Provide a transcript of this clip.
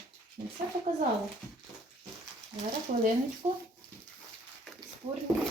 Не все показала. Зараз хвилиночку. Спорні.